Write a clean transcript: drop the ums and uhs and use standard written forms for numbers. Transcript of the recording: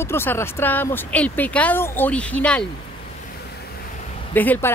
Nosotros arrastrábamos el pecado original desde el